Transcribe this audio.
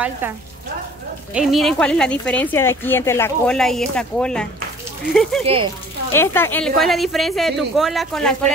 Falta. Ey, miren cuál es la diferencia de aquí entre la cola y esta cola. ¿Qué? ¿Cuál es la diferencia de tu cola con la cola?